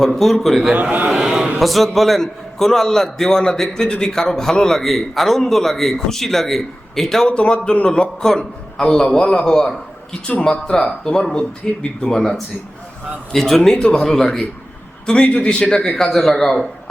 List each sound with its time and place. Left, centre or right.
0.0 s a man's voice: centre
0.7 s a man's voice: right
1.1 s a sound: centre
1.5 s a man's voice: centre
15.0 s a man's voice: centre